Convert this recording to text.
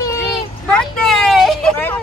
Birthday!